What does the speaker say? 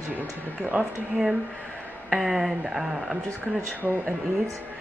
Into looking after him, and I'm just gonna chill and eat.